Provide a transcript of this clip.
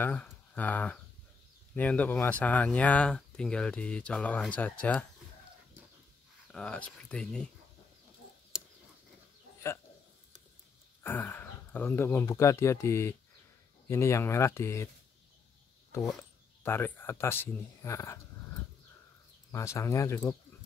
Nah, ini untuk pemasangannya tinggal dicolokkan saja. Nah, seperti ini ya. Nah, kalau untuk membuka dia di ini yang merah ditarik atas ini. Nah, masangnya cukup.